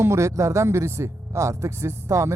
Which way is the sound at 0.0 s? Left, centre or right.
Right.